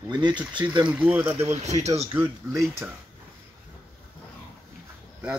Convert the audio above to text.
We need to treat them good that they will treat us good later.